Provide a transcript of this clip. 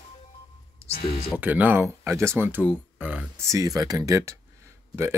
Stays. Okay, now I just want to see if I can get the